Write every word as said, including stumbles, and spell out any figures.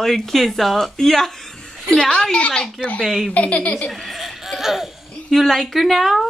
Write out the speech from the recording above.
Kiss. Yeah. Now you like your baby. You like her now?